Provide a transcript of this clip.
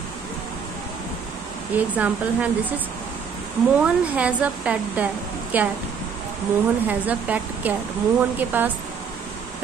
ये example है। This is Mohan has a pet cat. Mohan has a pet cat. Mohan के पास।